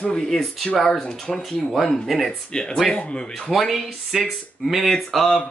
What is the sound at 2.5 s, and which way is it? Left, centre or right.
Speech, centre.